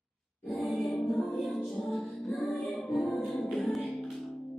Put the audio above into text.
내게 보여줘 너의 모든 걸.